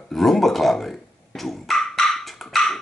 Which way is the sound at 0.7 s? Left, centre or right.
Centre.